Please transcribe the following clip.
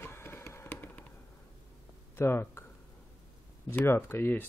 Так, девятка есть.